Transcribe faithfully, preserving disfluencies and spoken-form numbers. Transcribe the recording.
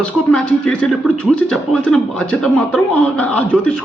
Horoscope matching చేసేటప్పుడు చూసి చెప్పవలసిన బాధ్యత మాత్రం ఆ- ఆ జ్యోతిష్.